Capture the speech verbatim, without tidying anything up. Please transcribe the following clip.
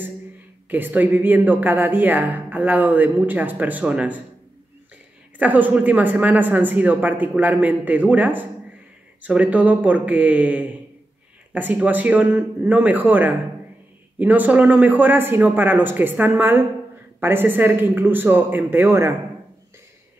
Que estoy viviendo cada día al lado de muchas personas. Estas dos últimas semanas han sido particularmente duras, sobre todo porque la situación no mejora. Y no solo no mejora, sino para los que están mal, parece ser que incluso empeora.